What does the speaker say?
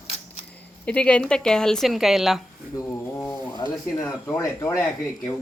ಇದೀಗ ಎಂತಕ್ಕೆ ಹಲಸಿನಕಾಯಿ ಎಲ್ಲ? ಇದು ಹಲಸಿನ ತೋಳೆ ಹಾಕಲಿಕ್ಕೆ.